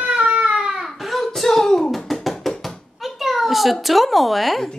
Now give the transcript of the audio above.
Auto! Dat is de trommel, hè?